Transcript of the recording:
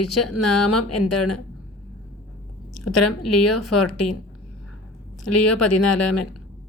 നാമം എന്താണ്? ഉത്തരം ലിയോ 14, ലിയോ 14-ാമൻ.